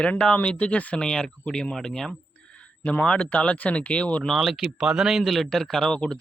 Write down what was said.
இரண்டாம் ஈத்துக்கு சினையாக இருக்கக்கூடிய மாடுங்க. இந்த மாடு தலைச்சனுக்கு ஒரு நாளைக்கு 15 லிட்டர் கறவை கொடுத்து.